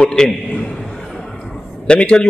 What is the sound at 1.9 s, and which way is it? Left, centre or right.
Speech, centre.